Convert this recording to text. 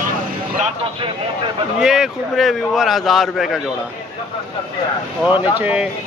ये खुबरे व्यूवर 1000 रुपये का जोड़ा। और नीचे।